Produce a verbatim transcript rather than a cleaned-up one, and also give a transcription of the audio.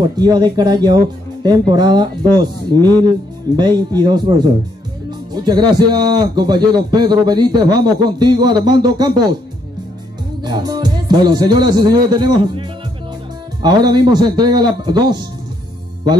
Deportiva de Carayaó, temporada dos mil veintidós, profesor. Muchas gracias, compañero Pedro Benítez. Vamos contigo, Armando Campos. Bueno, señoras y señores, tenemos ahora mismo se entrega la dos.